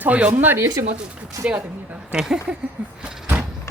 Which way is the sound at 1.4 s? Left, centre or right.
Right.